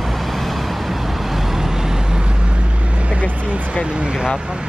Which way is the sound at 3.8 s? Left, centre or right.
Right.